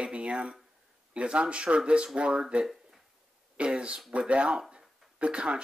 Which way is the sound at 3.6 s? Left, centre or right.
Centre.